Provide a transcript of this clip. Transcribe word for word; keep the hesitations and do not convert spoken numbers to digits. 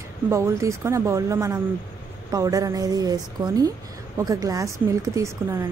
Bowl తీసుకొని ఆ బౌల్లో మనం పౌడర్ అనేది వేసుకొని ఒక గ్లాస్ మిల్క్ తీసుకున్నాను.